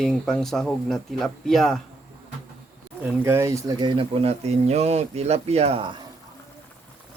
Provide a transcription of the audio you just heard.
Pangsahog na tilapia. Yan guys, lagay na po natin yung tilapia.